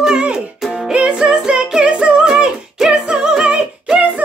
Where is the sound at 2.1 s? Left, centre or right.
Centre.